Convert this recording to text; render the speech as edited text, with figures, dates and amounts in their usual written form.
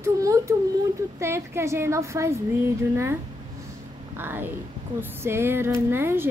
Muito, muito, muito tempo que a gente não faz vídeo, né? Ai, coceira, né, gente?